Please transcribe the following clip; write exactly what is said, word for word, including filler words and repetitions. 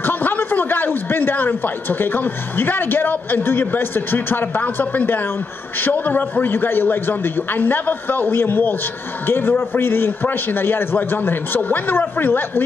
Come, coming from a guy who's been down in fights, okay? Come, you got to get up and do your best to treat, try to bounce up and down, show the referee you got your legs under you. I never felt Liam Walsh gave the referee the impression that he had his legs under him. So when the referee let Liam